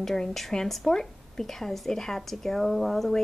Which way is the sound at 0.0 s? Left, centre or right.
Centre.